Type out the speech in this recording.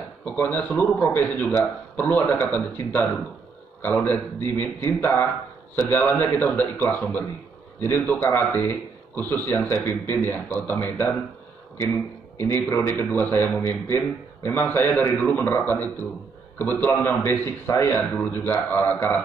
Pokoknya seluruh profesi juga perlu ada kata cinta dulu. Kalau dia cinta, segalanya kita sudah ikhlas memberi. Jadi untuk karate, khusus yang saya pimpin ya, Kota Medan, mungkin ini periode kedua saya memimpin, memang saya dari dulu menerapkan itu. Kebetulan memang basic saya dulu juga karate.